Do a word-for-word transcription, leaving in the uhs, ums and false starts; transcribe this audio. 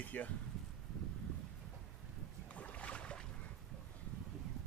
You.